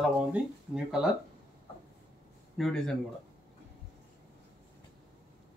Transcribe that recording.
చాలా బాగుంది. New colour, new design కూడా.